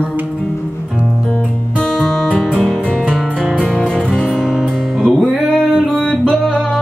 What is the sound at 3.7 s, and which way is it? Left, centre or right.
Music, centre.